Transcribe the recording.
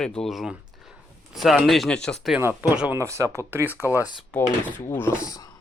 Доложу. Ця нижня частина теж вона вся потріскалась повністю, ужас.